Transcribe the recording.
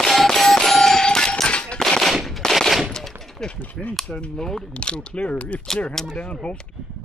If you're finished, unload and show clear. If clear, hammer down, holster.